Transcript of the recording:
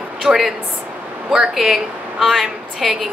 Jordan's working, I'm tagging.